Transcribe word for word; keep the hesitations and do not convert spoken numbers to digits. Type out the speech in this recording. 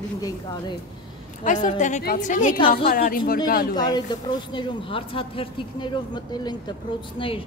Ենք արել։ Այսօր տեղեկացրել եք նախարարին, որ գալու եք։ Դպրոցներում հարցաթերթիկներով մտել ենք դպրոցներ։